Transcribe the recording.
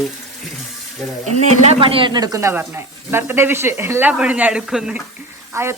ഇന്ന് എല്ലാ പണിയും ഏട്ടൻ എടുക്കുന്ന പറഞ്ഞേ. ബർത്ത്ഡേ വിഷ്, എല്ലാ പണിയും ഞാൻ എടുക്കുന്നു. ആയോ.